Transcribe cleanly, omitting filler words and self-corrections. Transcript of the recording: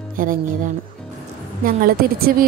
ഇറങ്ങിയതാണ്. ഞങ്ങൾ തിരിച്ച്.